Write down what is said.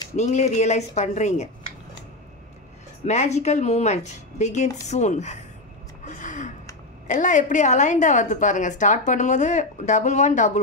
நீங்களே ரியலைஸ் பண்ணுறீங்க. Magical moment begin soon. எல்லாம் எப்படி அலைண்டாக வந்து பாருங்கள். ஸ்டார்ட் பண்ணும்போது 11 11.